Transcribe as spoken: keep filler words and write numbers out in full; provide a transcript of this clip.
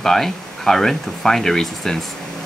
By current to find the resistance.